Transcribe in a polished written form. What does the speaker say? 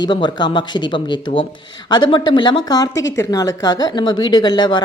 தீபம், ஒரு காமாட்சி தீபம் ஏற்றுவோம். அது மட்டும் இல்லாமல் கார்த்திகை திருநாளுக்காக நம்ம வீடுகளில் வர.